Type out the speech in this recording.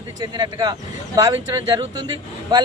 చెందినట్టుగా భావించడం జరుగుతుంది. వాళ్ళ.